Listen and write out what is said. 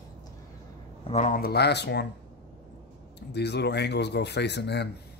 And then on the last one, these little angles go facing in.